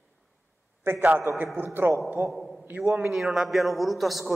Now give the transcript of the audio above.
Peccato che purtroppo gli uomini non abbiano voluto ascoltare.